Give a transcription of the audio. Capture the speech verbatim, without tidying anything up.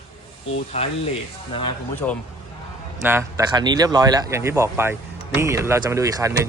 ฟูท้ายเลสนะฮะคุณผู้ชม นะแต่คันนี้เรียบร้อยแล้วอย่างที่บอกไป นี่เราจะมาดูอีกคันหนึ่ง